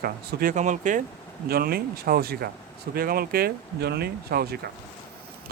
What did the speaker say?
সুফিয়া কামালকে জননী সাহসিকা। সুফিয়া কামালকে জননী সাহসিকা।